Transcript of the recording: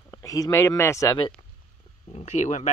He's made a mess of it. You can see it went back.